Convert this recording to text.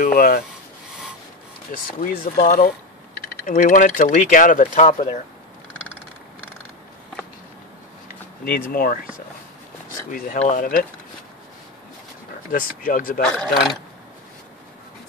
Just squeeze the bottle, and we want it to leak out of the top of there. It needs more, so squeeze the hell out of it. This jug's about done.